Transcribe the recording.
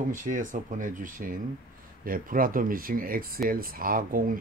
세종시에서 보내주신 브라더미싱 XL40